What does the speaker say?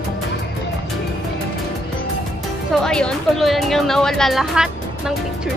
So, ayun, tuluyan ngang nawala lahat ng pictures.